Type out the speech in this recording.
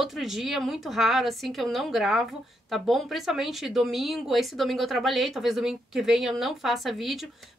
Outro dia, muito raro, assim, que eu não gravo, tá bom? Principalmente domingo, esse domingo eu trabalhei, talvez domingo que vem eu não faça vídeo.